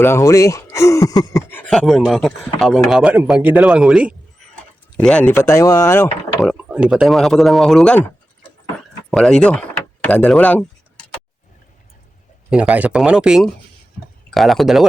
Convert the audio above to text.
Walang huli. Habang mahaba ng bangki, dalawang huli. Yan, lipat tayo mga ano, lipat tayo mga kaputol ng mga hulugan. Wala dito. Dalawa lang. Yung nakaisa pang manuping. Kala ko dalawa.